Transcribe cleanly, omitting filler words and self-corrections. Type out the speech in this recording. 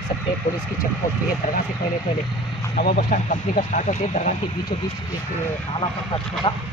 सकते हैं पुलिस की चेक पोस्ट है दरगाह से पहले पहले नवा bus stand company का स्टार्ट होते हैं। दरगाह के बीचों बीच एक नाला पड़ता छोटा।